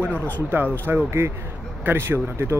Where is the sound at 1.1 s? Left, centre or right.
Right.